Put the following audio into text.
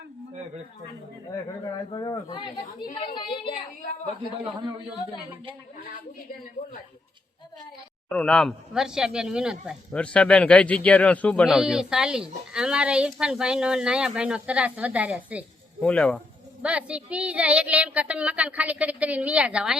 તમારું નામ? વર્ષાબેન વિનોદભાઈ. વર્ષાબેન, કઈ જગ્યાએ રહ્યો? શું બનાવજો? સાલી. અમારે ઇરફાનભાઈ નો, નાયાભાઈ નો ત્રાસ વધારે છે. શું લેવા? બસ એ પી જાય એટલે એમ કે તમે મકાન ખાલી કરી કરીને વિયા જાઓ.